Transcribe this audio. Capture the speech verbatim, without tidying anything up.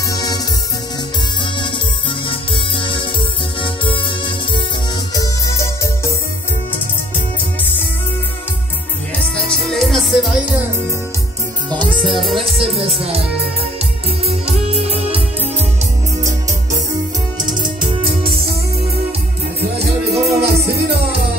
Y esta chilena se baila con cerveza y mezcal. Ahí se va a echar mi compa Maximino.